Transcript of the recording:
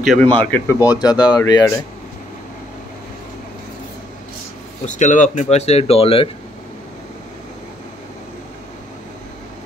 कि अभी मार्केट पे बहुत ज़्यादा रेयर है। उसके अलावा अपने पास है डॉलर।